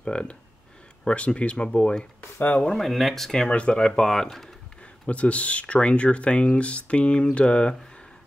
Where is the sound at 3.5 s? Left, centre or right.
Left.